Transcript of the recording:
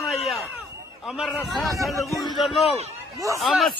Ama rasaasa lagu rido nool ama.